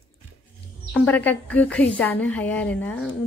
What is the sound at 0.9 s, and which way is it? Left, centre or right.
A woman's voice, centre.